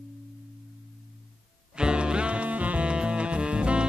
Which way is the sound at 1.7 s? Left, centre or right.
Centre.